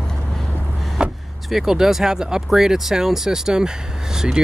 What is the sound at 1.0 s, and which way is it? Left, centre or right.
Vehicle, centre.